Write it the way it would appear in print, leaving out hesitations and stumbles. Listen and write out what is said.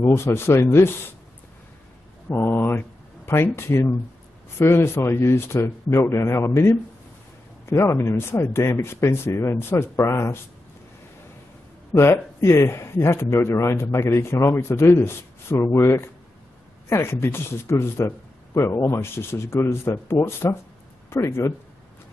You've also seen this, my paint tin furnace I use to melt down aluminium, because aluminium is so damn expensive and so is brass that, yeah, you have to melt your own to make it economic to do this sort of work. And it can be just as good as the, well, almost just as good as the bought stuff. Pretty good.